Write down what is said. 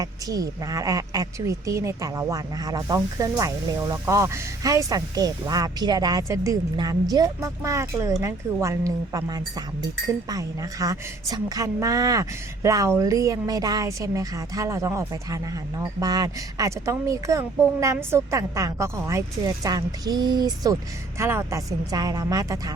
Active นะคะ activity ในแต่ละวันนะคะ เราต้องเคลื่อนไหวเร็ว แล้วก็ให้สังเกตว่าพี่ดาดาจะดื่มน้ำเยอะมากๆเลย นั่นคือวันหนึ่งประมาณ 3 ลิตรขึ้นไปนะคะสำคัญมาก เราเลี่ยงไม่ได้ใช่ไหมคะ ถ้าเราต้องออกไปทานอาหารนอกบ้าน อาจจะต้องมีเครื่องปรุงน้ำซุปต่างๆ ก็ขอให้เจือจางที่สุด ถ้าเราตัดสินใจแล้วมาตรฐาน